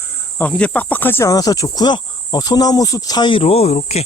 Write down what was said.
굉장히 빡빡하지 않아서 좋고요. 소나무 숲 사이로 이렇게.